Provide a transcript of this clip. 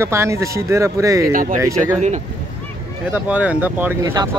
पानी चाहिँ सिधेर पुरै भ्याइसक्यो। यता पऱ्यो भने त पड्किन सक्छ।